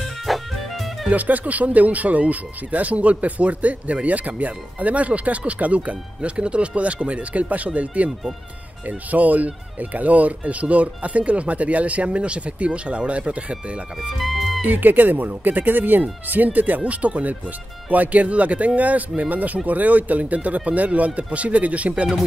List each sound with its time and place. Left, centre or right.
0.3 s music: centre
1.1 s speech: right
14.1 s speech: centre
14.6 s speech: right
16.8 s speech: right